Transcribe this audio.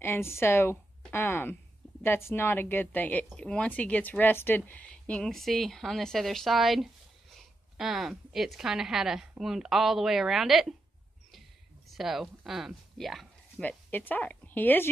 And so that's not a good thing. Once he gets rested, you can see on this other side, it's kind of had a wound all the way around it. So, yeah, but it's all right. He is